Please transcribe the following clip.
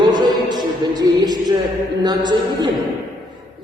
Gorzej, czy będzie jeszcze inaczej, nie wiemy.